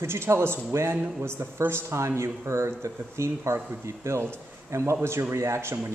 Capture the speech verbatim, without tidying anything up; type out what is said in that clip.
Could you tell us when was the first time you heard that the theme park would be built, and what was your reaction when